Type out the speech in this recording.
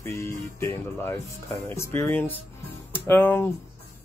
The day in the life kind of experience.